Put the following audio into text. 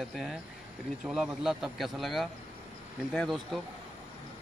रहते हैं। फिर ये चोला बदला तब कैसा लगा। मिलते हैं दोस्तों।